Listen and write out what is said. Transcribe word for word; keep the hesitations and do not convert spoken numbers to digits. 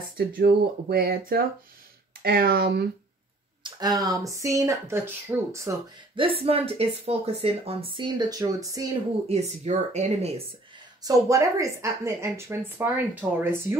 To do with um, um, seeing the truth. So this month is focusing on seeing the truth, seeing who is your enemies. So whatever is happening and transpiring, Taurus, you